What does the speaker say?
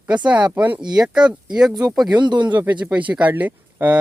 कसं आपण एक जोपं घेऊन दोन झोप्याचे पैसे काढले.